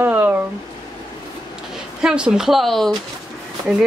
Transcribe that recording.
Him some clothes and